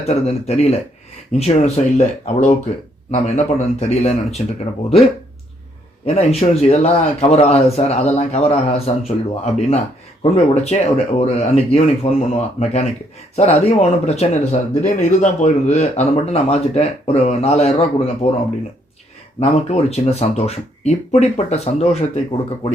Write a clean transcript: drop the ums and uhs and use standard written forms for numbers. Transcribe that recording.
ஏற்றுறதுன்னு தெரியல, இன்சூரன்ஸும் இல்லை அவ்வளோவுக்கு, நம்ம என்ன பண்ணுறதுன்னு தெரியலன்னு நினச்சிட்டு இருக்கிற போது, ஏன்னா இன்சூரன்ஸ் இதெல்லாம் கவர் ஆகாது சார், அதெல்லாம் கவர் ஆகாது சார்னு சொல்லிடுவான். அப்படின்னா கொண்டு போய் உடச்சே ஒரு அன்றைக்கி ஈவினிங் ஃபோன் பண்ணுவான் மெக்கானிக், சார் அதிகமாக ஒன்றும் பிரச்சனை இல்லை சார், திடீர்னு இதுதான் போயிருந்தது, அதை மட்டும் நான் மாற்றிட்டேன், ஒரு 4000 ரூபா கொடுங்க போகிறோம் அப்படின்னு. நமக்கு ஒரு சின்ன சந்தோஷம். இப்படிப்பட்ட சந்தோஷத்தை கொடுக்கக்கூடிய.